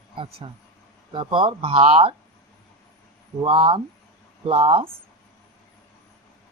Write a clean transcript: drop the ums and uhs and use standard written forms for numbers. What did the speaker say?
আচ্ছা, তারপর ভাগ 1 প্লাস।